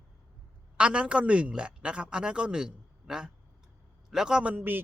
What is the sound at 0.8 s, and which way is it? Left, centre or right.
Speech, centre.